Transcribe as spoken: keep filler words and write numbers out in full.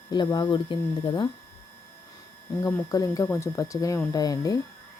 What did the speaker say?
ఇలా బాగా ఉడికింది కదా, ఇంకా ముక్కలు ఇంకా కొంచెం పచ్చిగానే ఉంటాయండి.